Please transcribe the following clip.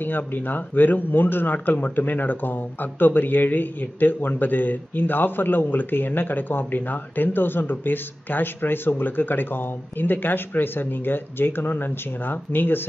அப்படின்னா வெறும் 3 நாட்கள் மட்டுமே நடக்கும். அக்டோபர் 7, 8, 9. இந்த ஆஃபரில் உங்களுக்கு என்ன கிடைக்கும் அப்படின்னா 10,000 rupees cash prize உங்களுக்கு கிடைக்கும். இந்த கேஷ் ப்ரைஸை நீங்கள் ஜெயிக்கணும்னு நினச்சிங்கன்னா நீங்கள்